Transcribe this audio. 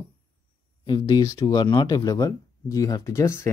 If these two are not available, you have to just